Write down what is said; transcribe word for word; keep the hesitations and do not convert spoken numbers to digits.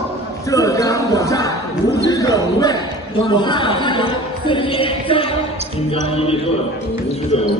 浙江广厦，无知者无畏，广厦加油，C B A 加油！新疆伊利克，无知者无。